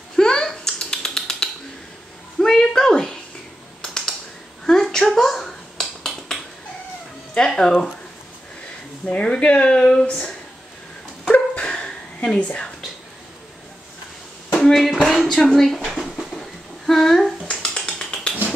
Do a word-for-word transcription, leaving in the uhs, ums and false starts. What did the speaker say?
Hmm? Where are you going? Huh, trouble? Uh-oh. There he goes. Bloop. And he's out. Where are you going, Chumley? Huh?